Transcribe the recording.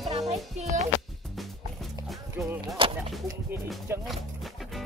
ប្រាប់ឲ្យជឿ យល់មកអ្នកភូមិគេអីចឹង។